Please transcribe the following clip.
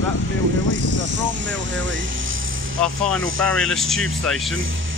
That's Mill Hill East. So from Mill Hill East, our final barrierless tube station,